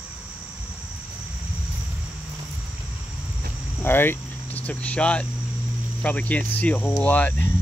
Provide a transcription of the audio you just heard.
All right, just took a shot. Probably can't see a whole lot.